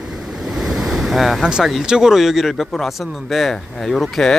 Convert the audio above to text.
항상 일적으로 여기를 몇 번 왔었는데 이렇게.